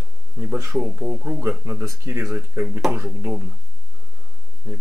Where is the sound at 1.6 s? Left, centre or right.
Right.